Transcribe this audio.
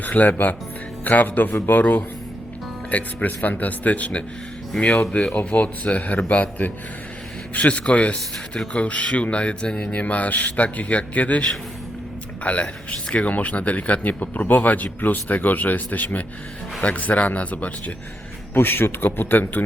Chleba, kaw do wyboru, ekspres fantastyczny, miody, owoce, herbaty. Wszystko jest, tylko już sił na jedzenie nie ma aż takich jak kiedyś, ale wszystkiego można delikatnie popróbować i plus tego, że jesteśmy tak z rana, zobaczcie, puściutko, potem tu.